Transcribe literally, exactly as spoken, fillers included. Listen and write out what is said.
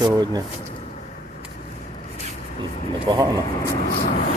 Сьогодні. Непогано.